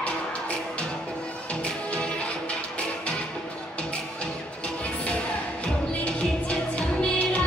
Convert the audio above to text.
พรหมลิขิตจะทำให้เรา